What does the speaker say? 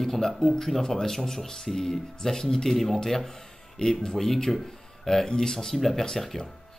Qu'on n'a aucune information sur ses affinités élémentaires et vous voyez que il est sensible à Perrserker.